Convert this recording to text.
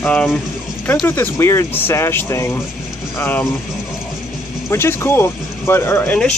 Comes with this weird sash thing, which is cool, but